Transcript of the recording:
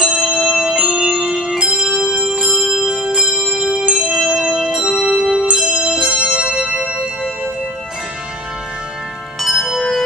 (no speech)